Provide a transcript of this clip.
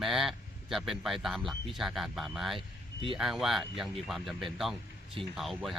แม้จะเป็นไปตามหลักวิชาการป่าไม้ ที่อ้างว่ายังมีความจำเป็นต้องชิงเผาบริหาร